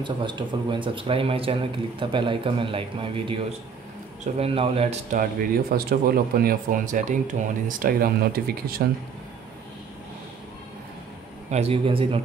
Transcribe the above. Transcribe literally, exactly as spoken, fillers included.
So first of all, go and subscribe my channel, click the bell icon and like my videos. So when now let's start video. First of all, open your phone setting to on Instagram notification. As you can see,